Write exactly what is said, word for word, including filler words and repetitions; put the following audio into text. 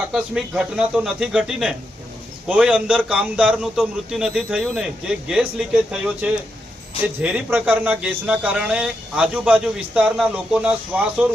આકસ્મિક ઘટના તો નથી ઘટીને? કોઈ અંદર કામદારનું તો મૃત્યુ નથી થયું ને? જે ગેસ લીકેજ થયો છે એ ઝેરી પ્રકારના ગેસના કારણે આજુબાજુ વિસ્તારના લોકોના શ્વાસો.